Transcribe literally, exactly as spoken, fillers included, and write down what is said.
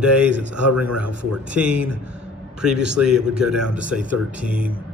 Days, it's hovering around fourteen. Previously, it would go down to say thirteen.